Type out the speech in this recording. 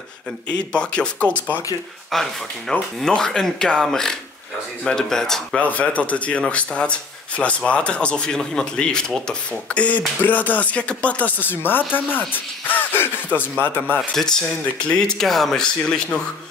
Een eetbakje of kotsbakje. I don't fucking know. Nog een kamer met een bed. Wel vet dat het hier nog staat. Fles water, alsof hier nog iemand leeft. What the fuck. Hé, bradas, gekke patas, dat is uw maat, hè, maat. Dat is uw maat, hè, maat. Dit zijn de kleedkamers. Hier ligt nog